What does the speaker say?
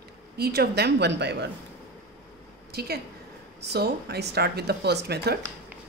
Each of them one by one. ठीक है, so I start with the first method.